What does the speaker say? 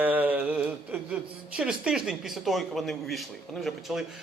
Через тиждень після того, як вони увійшли, вони вже почали.